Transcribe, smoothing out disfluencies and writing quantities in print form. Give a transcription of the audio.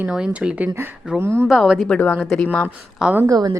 நோயின்னு சொல்லிட்டு ரொம்ப அவதிப்படுவாங்க தெரியுமா? அவங்க வந்து.